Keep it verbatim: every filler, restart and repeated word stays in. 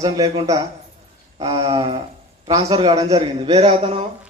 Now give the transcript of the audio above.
లేకుండా ట్రాన్స్ఫర్ కావడం జరిగింది. వేరే అతను.